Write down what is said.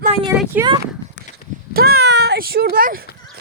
Yapman gerekiyor. Ta şuradan.